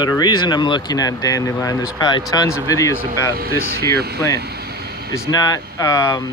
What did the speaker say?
So the reason I'm looking at dandelion, there's probably tons of videos about this here plant, is not